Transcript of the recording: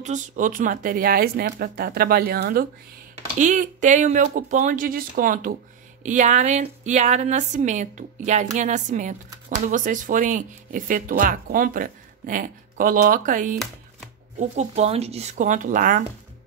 Outros materiais, né, pra tá trabalhando. E tem o meu cupom de desconto, Yara Nascimento, Yarinha Nascimento. Quando vocês forem efetuar a compra, né, coloca aí o cupom de desconto lá.